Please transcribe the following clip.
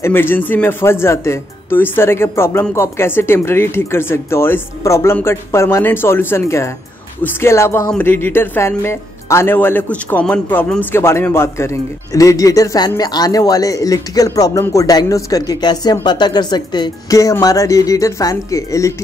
Emergency में फंस जाते हैं तो इस तरह के प्रॉब्लम को आप कैसे टेम्परेरी ठीक कर सकते हो और इस प्रॉब्लम का परमानेंट सॉल्यूशन क्या है। उसके अलावा हम रेडिएटर फैन में आने वाले कुछ कॉमन प्रॉब्लम्स के बारे में बात करेंगे। रेडिएटर फैन में आने वाले इलेक्ट्रिकल प्रॉब्लम को डायग्नोज करके कैसे हम पता कर सकते हैं कि हमारा रेडिएटर फैन के